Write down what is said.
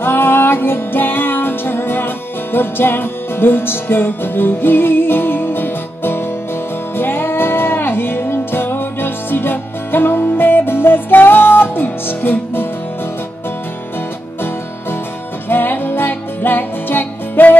I get down, turn around, go to town, boot scoot boogie. Yeah, heel and toe, do-si-do. Come on, baby, let's go boot scooting. Cadillac, blackjack, baby.